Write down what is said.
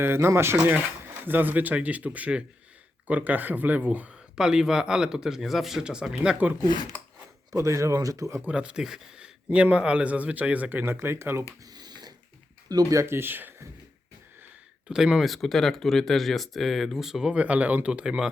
Na maszynie zazwyczaj gdzieś tu przy korkach wlewu paliwa, ale to też nie zawsze, czasami na korku. Podejrzewam, że tu akurat w tych nie ma, ale zazwyczaj jest jakaś naklejka lub jakieś. Tutaj mamy skutera, który też jest dwusuwowy, ale on tutaj ma.